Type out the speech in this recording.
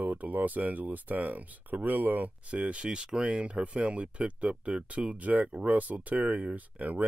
Told the Los Angeles Times. Carrillo said she screamed. Her family picked up their two Jack Russell Terriers and ran.